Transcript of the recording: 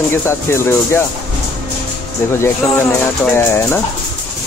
के साथ खेल रहे हो क्या? देखो जैक्सन का नया टॉय आया है ना।